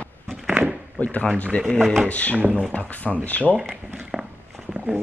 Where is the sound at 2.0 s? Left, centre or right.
Left.